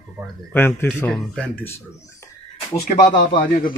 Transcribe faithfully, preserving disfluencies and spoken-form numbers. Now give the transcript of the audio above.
पड़ जाएगा। पैंतीस सौ। पैंतीस सौ। उसके बाद आप आ जाए अगर।